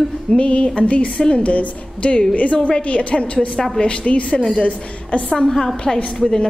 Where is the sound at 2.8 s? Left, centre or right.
Left.